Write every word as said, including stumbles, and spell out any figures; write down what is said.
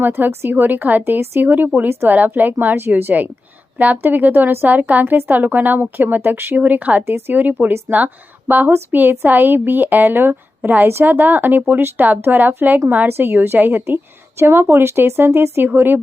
મથક શિહોરી ખાતે શિહોરી પોલીસ દ્વારા ફ્લેગ માર્ચ યોજાઈ. પ્રાપ્ત વિગતો અનુસાર, કાંકરેજ તાલુકાના મુખ્ય મથક શિહોરી ખાતે શિહોરી પોલીસના બાહોશ PSI B L Raizada અને પોલીસ સ્ટાફ દ્વારા ફ્લેગ માર્ચ યોજાઈ હતી, જેમાં પોલીસ સ્ટેશનથી શિહોરી.